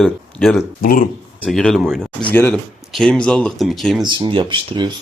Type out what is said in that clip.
Gelin. Gelin. Bulurum. Neyse, girelim oyuna. Biz gelelim. Key'imizi aldık, değil mi? Key'imizi şimdi yapıştırıyoruz.